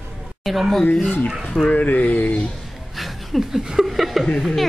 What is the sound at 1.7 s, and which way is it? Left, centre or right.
Speech, left.